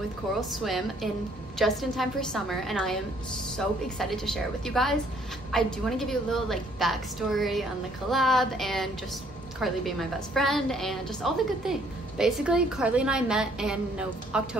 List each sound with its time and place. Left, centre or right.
0.5 s a woman's voice: centre